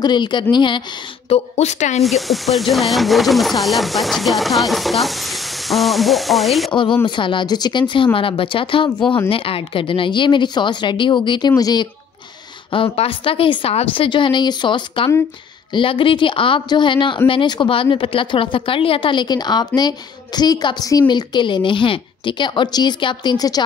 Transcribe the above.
Grill करनी है। तो उस टाइम के ऊपर जो है ना वो जो मसाला बच गया था इसका, वो ऑयल और वो मसाला जो चिकन से हमारा बचा था वो हमने ऐड कर देना। ये मेरी सॉस रेडी हो गई थी। मुझे ये पास्ता के हिसाब से जो है ना ये सॉस कम लग रही थी। आप जो है ना, मैंने इसको बाद में पतला थोड़ा सा कर लिया था, लेकिन आपने 3 कप्स ही मिल्क के लेने हैं, ठीक है। और चीज़ के आप 3 से 4।